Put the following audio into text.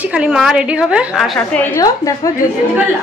খালি মা রেডি হবে, আর সাথে এই যে দেখো।